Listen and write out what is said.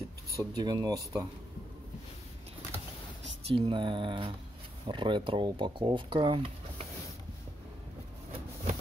590. Стильная ретро упаковка.